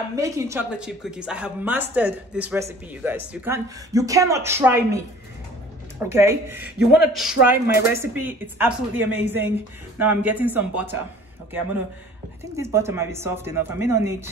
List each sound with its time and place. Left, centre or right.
0.1 s speech: centre
12.5 s speech: centre